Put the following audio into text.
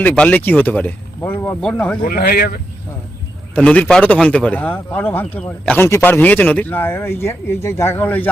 বাড়লে কি হতে পারে? বন্যা হয়ে যাবে। তা নদীর পাড়ও তো ভাঙতে পারে। হ্যাঁ, পাড়ও ভাঙতে পারে। এখন কি পাড় ভেঙেছে নদীর? না, এই যে দেখা গেলো, এই যে।